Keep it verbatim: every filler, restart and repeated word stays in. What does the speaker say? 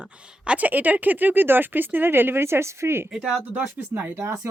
আচ্ছা, এটার ক্ষেত্রেও কি দশ পিস নিলে delivery charge free? এটা তো দশ পিস না, এটা আছে।